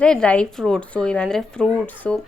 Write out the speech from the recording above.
Dry fruits ಇಲ್ಲಾಂದರೆ fruits.